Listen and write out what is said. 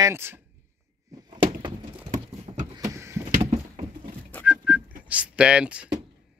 Stand. Stand.